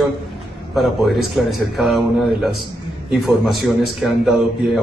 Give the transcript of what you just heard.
Para poder esclarecer cada una de las informaciones que han dado pie a